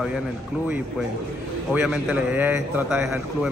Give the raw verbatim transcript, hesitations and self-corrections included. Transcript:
En el club y pues obviamente la idea es tratar de dejar el club.